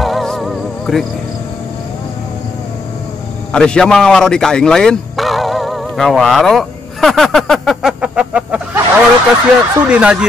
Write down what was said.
Sukri. Ari sia mah ngawaro di ka aing lain? Ngawaro. Ngawaro ka sia sudi haji.